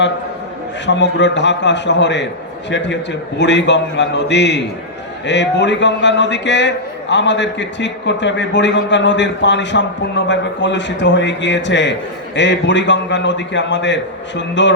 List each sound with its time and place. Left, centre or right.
0.9 s a man's voice: left